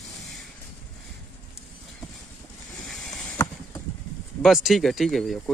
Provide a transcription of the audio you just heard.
बस ठीक है, ठीक है भैया, कोई।